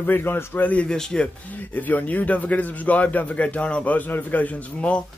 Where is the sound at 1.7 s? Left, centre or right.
Left.